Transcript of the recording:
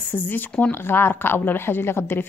الزيت تكون غارقة اولا الحاجة اللي غديري.